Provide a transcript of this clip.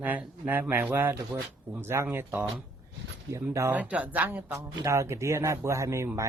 Naaiv maengx wuov ninh mbuo bungx nzangv nyei dorngx. Yiem ndau ga'ndiev naaiv mbuo haih mingh maaiz.